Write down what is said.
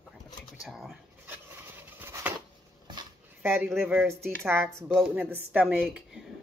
Grab a paper towel. Fatty livers, detox, bloating of the stomach.